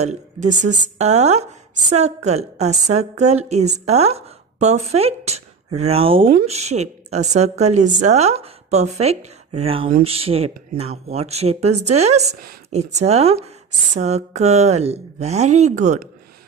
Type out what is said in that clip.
This is a circle. A circle is a perfect round shape. A circle is a perfect round shape. Now, what shape is this? It's a circle. Very good.